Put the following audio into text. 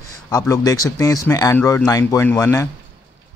आप लोग देख सकते हैं इसमें एंड्रॉयड 9.1 है।